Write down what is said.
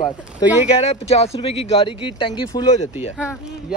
तो ये कह रहा है 50 रुपए की गाड़ी की टंकी फुल हो जाती है। हाँ।